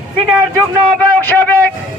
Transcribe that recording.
Senior যুগ্ম আহ্বায়ক সাবেক।